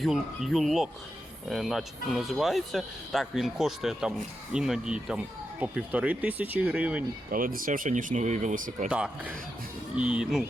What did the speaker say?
U-Lock, начебто називається. Так, він коштує там іноді там по 1500 гривень. Але дешевше, ніж новий велосипед. Так. І, ну,